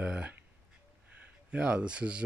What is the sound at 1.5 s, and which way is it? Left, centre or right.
Speech, centre.